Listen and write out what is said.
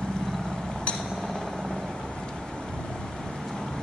(no speech)